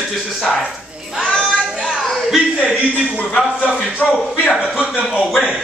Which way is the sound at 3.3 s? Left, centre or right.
Left.